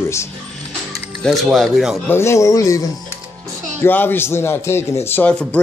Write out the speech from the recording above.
That's why we don't. But anyway, we're leaving. You're obviously not taking it. Sorry for